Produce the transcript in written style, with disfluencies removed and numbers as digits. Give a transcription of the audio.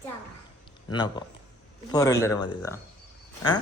नको, फोर व्हीलरमध्ये जा.